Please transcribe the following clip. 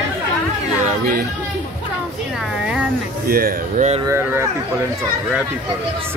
Yeah, real, real, real people in town. Real people.